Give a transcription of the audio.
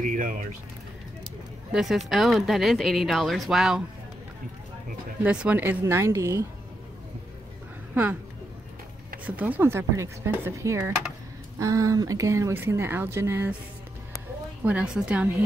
$80. This is, oh, that is $80. Wow. Okay. This one is 90. Huh. So those ones are pretty expensive here. Again, we've seen the Algenist. What else is down here?